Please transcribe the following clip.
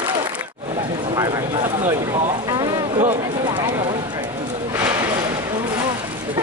Người khó.